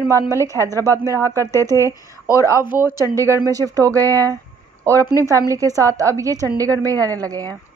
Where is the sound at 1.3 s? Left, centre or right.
Centre.